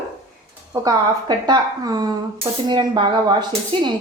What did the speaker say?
ఒక హాఫ్ కట్ట కొత్తిమీరని బాగా వాష్ చేసి నేను.